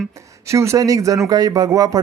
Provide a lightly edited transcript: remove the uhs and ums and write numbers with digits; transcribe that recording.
शिवसैनिक जणू काही भगवा.